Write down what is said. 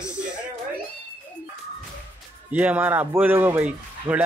ये हमारा अब्बू है देखो भाई घोड़ा।